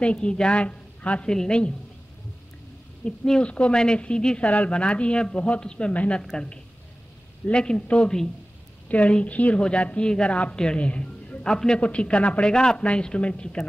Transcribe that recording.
नहीं की जाए हासिल नहीं होती। इतनी उसको मैंने सीधी सरल बना दी है, बहुत उसमें मेहनत करके, लेकिन तो भी टेढ़ी खीर हो जाती है अगर आप टेढ़े हैं। अपने को ठीक करना पड़ेगा, अपना इंस्ट्रूमेंट ठीक करना।